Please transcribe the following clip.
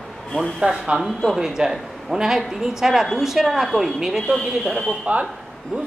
মনটা শান্ত হয়ে যায়, মনে হয় তিনি ছাড়া দুসরা না কই, মেরে তো গিরিধর গোপাল।